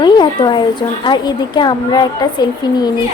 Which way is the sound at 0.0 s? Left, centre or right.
Centre.